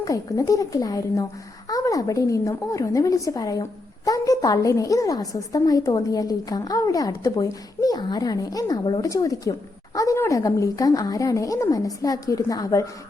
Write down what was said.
കഴിക്കുന്ന തിരക്കിലായിരുന്നു. അവൾ അവിടെ നിന്നും ഓരോന്ന് വിളിച്ചു പറയും. തന്റെ തള്ളിനെ ഇതൊരു അസ്വസ്ഥമായി തോന്നിയ ലീകാങ് അവളുടെ അടുത്ത് പോയി നീ ആരാണ് എന്ന് അവളോട് ചോദിക്കും. അതിനോടകം ലീകാങ് ആരാണ് എന്ന് മനസ്സിലാക്കിയിരുന്ന അവൾ